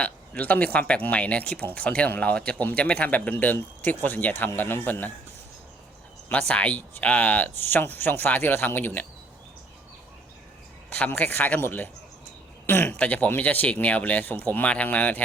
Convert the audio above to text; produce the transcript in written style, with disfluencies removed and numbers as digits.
เราต้องมีความแปลกใหม่ในคลิปของคอนเทนต์ของเราผมจะไม่ทำแบบเดิมๆที่คนส่วนใหญ่ทำกันนะเพื่อนนะ มาสาย ช่องฟ้าที่เราทำกันอยู่เนี่ย ทำคล้ายๆกันหมดเลย แต่ผมจะฉีกแนวไปเลยผมมาทางแน